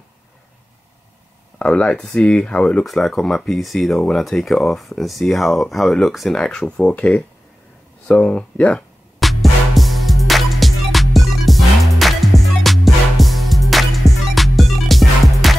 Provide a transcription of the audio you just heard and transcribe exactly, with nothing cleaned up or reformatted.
I would like to see how it looks like on my P C though when I take it off and see how, how it looks in actual four K. So yeah.